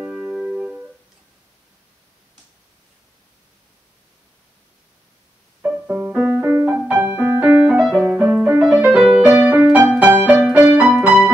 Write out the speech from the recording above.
(no speech)